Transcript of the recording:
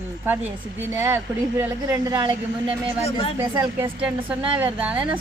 பாத்தியா சித்தின குடிப்பிறலுக்கு 2 நாளைக்கு முன்னமே வந்து ஸ்பெஷல் கெஸ்ட்னு சொன்னா இவர் தானே. என்ன?